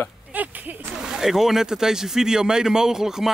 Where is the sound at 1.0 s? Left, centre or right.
Centre.